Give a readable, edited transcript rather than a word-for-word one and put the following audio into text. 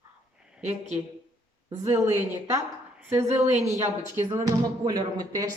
Які? Зелені, так? Це зелені яблучки зеленого кольору ми теж.